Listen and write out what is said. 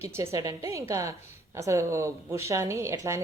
ఇచ్చేసాడంటే ఇంకా అసలు ఉషాని ఎట్లా అయినా.